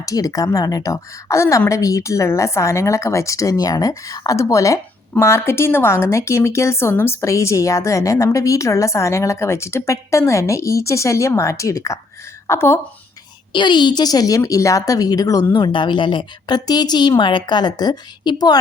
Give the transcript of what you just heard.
മാറ്റിയെടുക്കാമെന്നാണ് കേട്ടോ. അത് നമ്മുടെ വീട്ടിലുള്ള സാധനങ്ങളൊക്കെ വെച്ചിട്ട് തന്നെയാണ്. അതുപോലെ മാർക്കറ്റിൽ നിന്ന് വാങ്ങുന്ന കെമിക്കൽസ് ഒന്നും സ്പ്രേ ചെയ്യാതെ തന്നെ നമ്മുടെ വീട്ടിലുള്ള സാധനങ്ങളൊക്കെ വെച്ചിട്ട് പെട്ടെന്ന് തന്നെ ഈച്ച ശല്യം മാറ്റിയെടുക്കാം. അപ്പോൾ ഈ ഒരു ഈച്ച ശല്യം ഇല്ലാത്ത വീടുകളൊന്നും ഉണ്ടാവില്ല അല്ലേ? പ്രത്യേകിച്ച് ഈ മഴക്കാലത്ത്. ഇപ്പോൾ.